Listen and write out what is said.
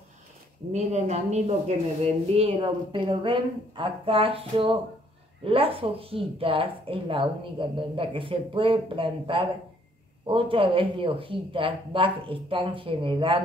Miren a mí lo que me vendieron, pero ven acá yo, las hojitas, es la única planta que se puede plantar otra vez de hojitas, están generando.